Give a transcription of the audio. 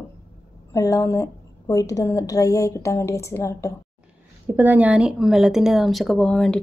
വെള്ളം ഒന്ന് പോയിട്ട് ഇതൊന്ന് ഡ്രൈ ആയി കിട്ടാൻ വേണ്ടി വെച്ചതാണ് കേട്ടോ. ഇപ്പോൾ ഇതാ ഞാൻ വെള്ളത്തിന്റെ അംശമൊക്കെ പോകാൻ വേണ്ടി.